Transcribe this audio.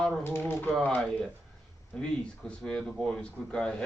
Гукає, військо своє до бою скликає.